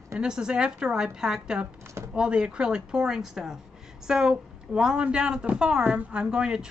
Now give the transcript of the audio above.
And this is after I packed up all the acrylic pouring stuff. So while I'm down at the farm, I'm going to